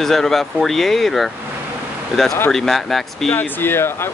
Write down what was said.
Is that about 48 or that's pretty max speed? That's, yeah,